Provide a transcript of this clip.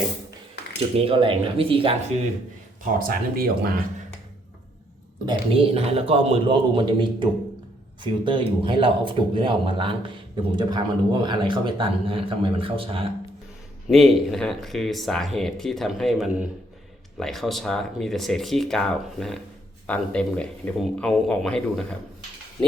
จุดนี้ก็แรงนะวิธีการคือถอดสายน้ำดีออกมา แบบนี้นะฮะแล้วก็เอามือล้วงดูมันจะมีจุกฟิลเตอร์อยู่ให้เราเอาจุกนี้ออกมาล้างเดี๋ยวผมจะพามาดูว่าอะไรเข้าไปตันนะฮะทำไมมันเข้าช้า นี่นะฮะคือสาเหตุที่ทำให้มัน ไหลเข้าช้ามีแต่เศษขี้กาวนะฮะตันเต็มเลย เดี๋ยวผมเอาออกมาให้ดูนะครับ